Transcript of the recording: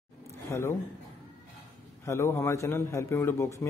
Hello hello, हमारे channel helping video box में।